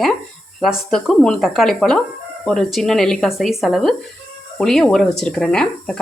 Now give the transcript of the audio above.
ரசத்துக்கு 3 தக்காளி பழம், ஒரு சின்ன நெல்லிக்காய் சைஸ் அளவு புளியை ஊற வச்சுருக்குறேங்க.